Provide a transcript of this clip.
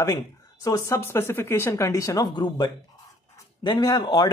Having. So subspecification condition of group by. Then we have order.